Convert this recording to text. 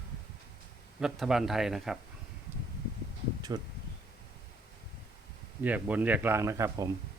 รัฐบาลไทยนะครับ ชุด แยกบนแยกล่างนะครับผม